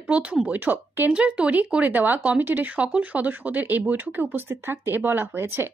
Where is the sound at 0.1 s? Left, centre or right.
Right.